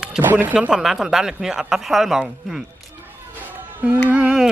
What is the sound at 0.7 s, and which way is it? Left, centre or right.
Speech, centre.